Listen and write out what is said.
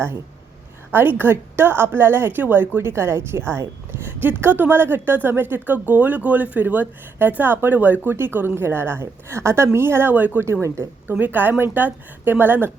नाही आणि घट्ट आपल्याला ह्याची वळकुटी करायची आहे. जितकं तुम्हाला घट्ट जमेल तितकं गोल गोल फिरवत ह्याचा आपण वळकुटी करून घेणार आहे. आता मी ह्याला वळकुटी म्हणते, तुम्ही काय म्हणतात ते मला नक्की.